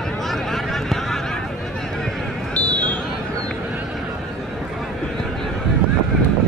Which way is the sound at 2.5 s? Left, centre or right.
Centre.